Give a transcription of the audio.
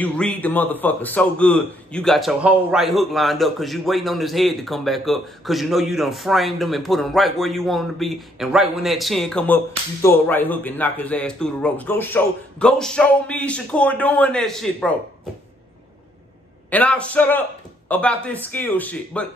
You read the motherfucker so good, you got your whole right hook lined up because you waiting on his head to come back up because you know you done framed him and put him right where you want him to be. And right when that chin come up, you throw a right hook and knock his ass through the ropes. Go show me Shakur doing that shit, bro. And I'll shut up about this skill shit. But